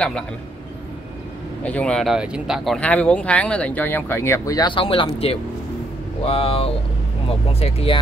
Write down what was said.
Làm lại mà. Nói chung là đời chúng ta còn 24 tháng nó dành cho anh em khởi nghiệp với giá 65 triệu. Wow, một con xe Kia.